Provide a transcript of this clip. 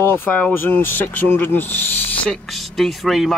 4,663